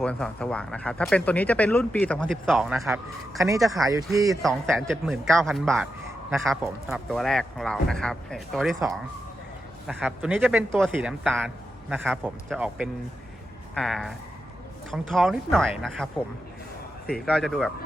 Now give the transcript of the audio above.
นส่องสว่างนะครับ ถ้าเป็นตัวนี้จะเป็นรุ่นปี 2012 นะครับ คันนี้จะขายอยู่ที่ 279,000 บาทนะครับผมสำหรับตัวแรกของเรานะครับตัวที่ 2 นะครับ ตัวนี้จะเป็นตัวสีน้ำตาลนะครับผมจะออกเป็น ทองทองๆนิดหน่อยนะครับผม สีก็จะดูแบบ